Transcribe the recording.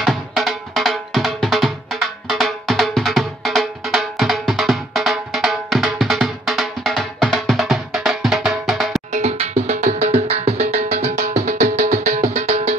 (no speech)